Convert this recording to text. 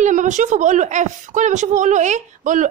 ما بشوفه بقول له F، كل ما بشوفه بقول له إيه؟ بقول له.